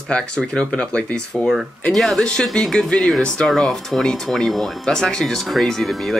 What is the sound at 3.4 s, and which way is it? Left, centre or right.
Speech, centre.